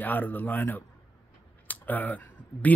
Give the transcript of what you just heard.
Out of the lineup.